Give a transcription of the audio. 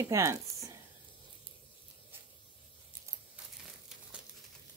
Pants.